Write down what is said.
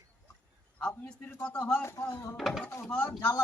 Half মিস্ত্রির কত হয়, কত হয় জ্বালা।